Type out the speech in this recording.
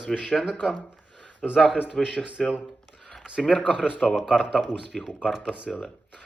Священника, захист вищих сил. Семірка Хрестова, карта успіху, карта сили.